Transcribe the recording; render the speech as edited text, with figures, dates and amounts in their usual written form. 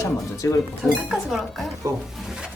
먼저 찍을 거고. 저 끝까지 걸어갈까요? 또.